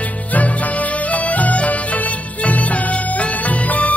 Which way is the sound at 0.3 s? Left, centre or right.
Left.